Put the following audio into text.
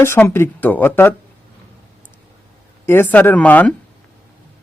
সম্পৃক্ত, অর্থাৎ এসআর এর মান।